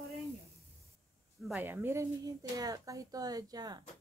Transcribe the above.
Vaya, miren mi gente, ya casi todas ya.